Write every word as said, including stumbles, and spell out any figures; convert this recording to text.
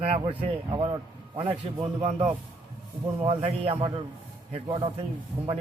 করছে। আবার অনেক সে বন্ধু বান্ধব উপর মহল থেকে, আমার হেডকোয়ার্টার থেকে কোম্পানি।